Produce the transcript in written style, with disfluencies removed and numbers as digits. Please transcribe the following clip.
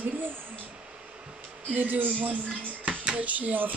Video. I'm gonna do one literally after.